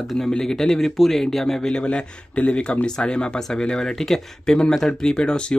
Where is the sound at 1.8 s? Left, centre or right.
Left.